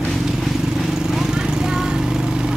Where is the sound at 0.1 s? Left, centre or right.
Centre.